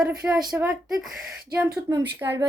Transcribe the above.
Flash'ta baktık. Can tutmamış galiba.